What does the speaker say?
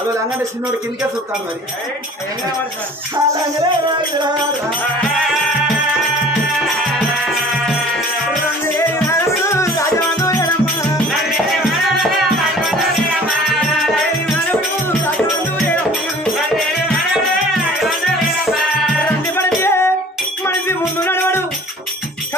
లంగంటే చిన్నోడు కిందకే చూస్తాను మరి. మనిషి ముందు నడవడు.